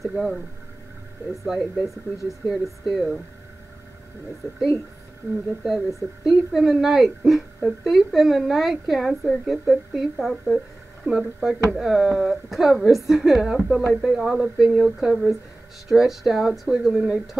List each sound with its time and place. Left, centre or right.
0.0 s a woman's voice: centre
5.6 s a woman's voice: centre